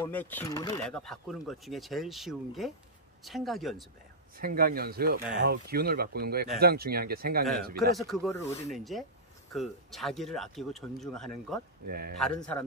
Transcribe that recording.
몸의 기운을 내가 바꾸는 것 중에 제일 쉬운 게 생각 연습이에요. 생각 연습. 네. 기운을 바꾸는 거에 가장 중요한 게 생각 연습이다. 그래서 그거를 우리는 이제 그 자기를 아끼고 존중하는 것, 다른 사람.